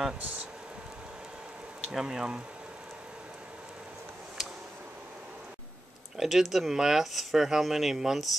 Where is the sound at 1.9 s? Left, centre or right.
Centre.